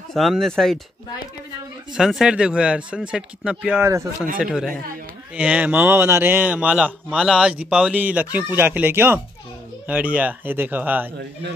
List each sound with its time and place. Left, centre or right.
0.1 s speech: centre
2.0 s speech: centre
3.8 s speech: right
4.4 s speech: centre